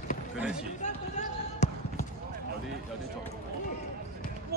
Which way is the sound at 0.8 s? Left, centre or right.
Centre.